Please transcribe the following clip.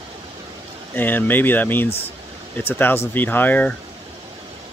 And maybe that means it's 1,000 feet higher.